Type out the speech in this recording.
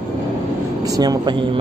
Gusto niya mapahimas.